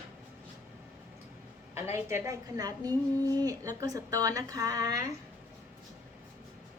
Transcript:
อะไรจะได้ขนาดนี้ แล้วก็สตอนะคะ